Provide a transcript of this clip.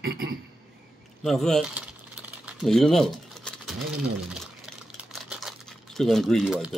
Matter of fact, I'm gonna eat another one. Have another one. It's because I'm greedy like that.